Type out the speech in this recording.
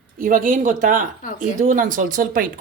ಇವಾಗ ಏನು ಗೊತ್ತಾ, ಇದು ನಾನು ಸ್ವಲ್ಪ ಸ್ವಲ್ಪ.